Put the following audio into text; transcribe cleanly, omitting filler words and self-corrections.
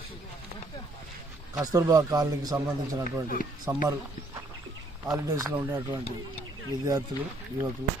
కస్తూర్బా కాలనీకి సంబంధించినటువంటి సమ్మర్ హాలిడేస్లో ఉండేటువంటి విద్యార్థులు, యువకులు.